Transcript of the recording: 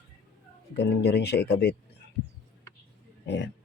Ganun nyo rin siya ikabit. Ayan.